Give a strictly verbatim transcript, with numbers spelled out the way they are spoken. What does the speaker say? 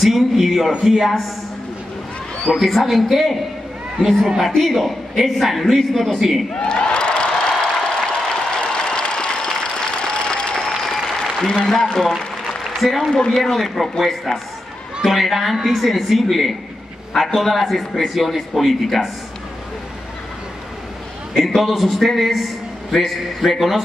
Sin ideologías, porque ¿saben qué? Nuestro partido es San Luis Potosí. Mi mandato será un gobierno de propuestas, tolerante y sensible a todas las expresiones políticas. En todos ustedes reconozco.